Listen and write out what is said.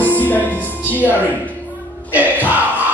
See that it is tearing. Ekaaba.